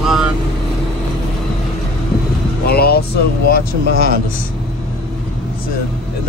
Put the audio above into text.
Line while also watching behind us. So, and